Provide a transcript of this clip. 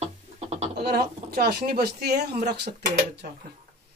अगर चाशनी बचती है हम रख सकते हैं बचा के।